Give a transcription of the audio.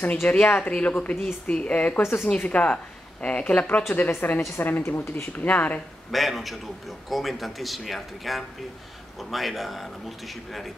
Sono i geriatri, i logopedisti, questo significa che l'approccio deve essere necessariamente multidisciplinare. Beh, non c'è dubbio, come in tantissimi altri campi, ormai la multidisciplinarità